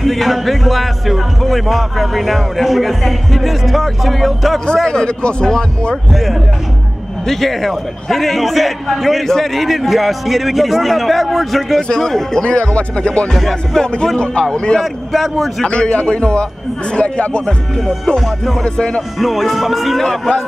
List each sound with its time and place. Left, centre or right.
0.0 s speech: centre
4.8 s speech: centre
6.1 s speech: centre
7.2 s a man's voice: centre
12.4 s speech: left
13.3 s speech: centre
14.1 s speech: left
14.8 s speech: centre
15.6 s speech: left
18.2 s speech: centre
18.6 s speech: left
19.1 s speech: centre
20.1 s a man's voice: centre